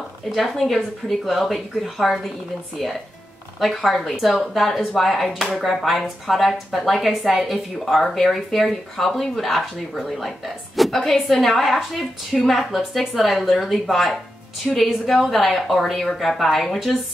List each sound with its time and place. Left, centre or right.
0.3 s speech: centre